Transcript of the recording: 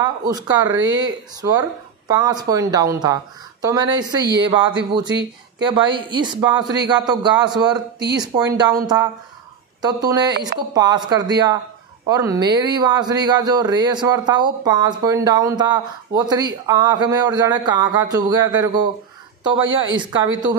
उसका रे स्वर 5 पॉइंट डाउन था। तो मैंने इससे ये बात भी पूछी कि भाई इस बांसुरी का तो गा स्वर 30 पॉइंट डाउन था, तो तूने इसको पास कर दिया, और मेरी बांसुरी का जो रे स्वर था वो 5 पॉइंट डाउन था, वो तेरी आंख में और जाने कहाँ कहाँ चुभ गया तेरे को। तो भैया इसका भी तू।